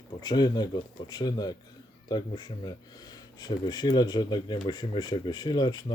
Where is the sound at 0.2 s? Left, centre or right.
Centre.